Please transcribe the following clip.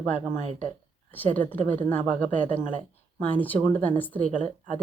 ഭാഗമായിട്ട് ശരീരത്തിൽ വരുന്ന വകഭേദങ്ങളെ മാനിച്ചുകൊണ്ട് തന്നെ സ്ത്രീകൾ.